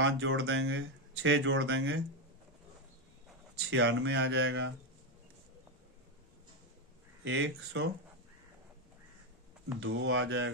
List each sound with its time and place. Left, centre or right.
0.0 s speech: right
3.7 s speech: right
7.2 s speech: right
9.8 s speech: right